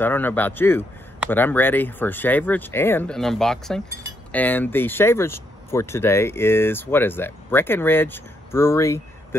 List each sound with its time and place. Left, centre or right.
0.0 s speech: centre